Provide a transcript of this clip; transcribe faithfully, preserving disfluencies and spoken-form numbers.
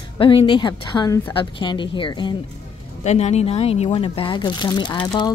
But I mean, they have tons of candy here. And the ninety-nine, you want a bag of gummy eyeballs?